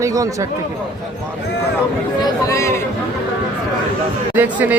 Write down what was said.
রানীগঞ্জ হাট থেকে দেখছেন।